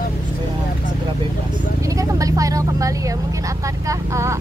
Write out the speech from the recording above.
Supaya segera bebas. Ini kan kembali viral kembali ya, mungkin akankah